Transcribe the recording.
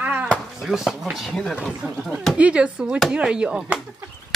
只有4、5斤这都是。也就4、5斤而已哦。